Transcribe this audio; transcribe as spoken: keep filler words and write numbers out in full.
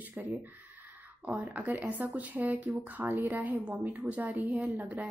करिए। और अगर ऐसा कुछ है कि वो खा ले रहा है, वॉमिट हो जा रही है, लग रहा है।